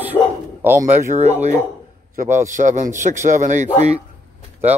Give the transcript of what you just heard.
I'll measure it, Lee. It's about 7, 6, 7, 8 feet. That